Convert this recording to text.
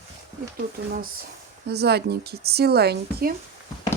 І тут у нас задніки ціленькі.